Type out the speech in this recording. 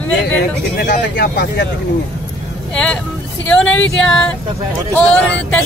मेरे बेटों किसने कहा था कि आप पासी जाति की नहीं है? सीओ ने भी किया है और।